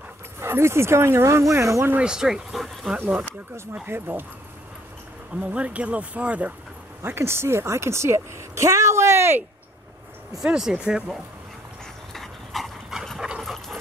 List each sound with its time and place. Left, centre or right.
0.4 s a woman's voice: right
2.0 s speech: centre
2.5 s speech: centre
3.8 s speech: right
5.3 s speech: right
7.0 s a woman's voice: right
10.4 s speech: centre
12.1 s dog: centre